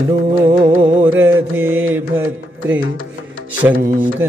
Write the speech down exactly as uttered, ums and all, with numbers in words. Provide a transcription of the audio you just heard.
മനോരഥേ ഭദ്രേ ശങ്ക.